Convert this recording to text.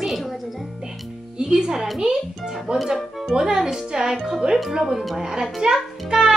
네, 이긴 사람이 자, 먼저 원하는 숫자의 컵을 불러보는 거예요. 알았죠?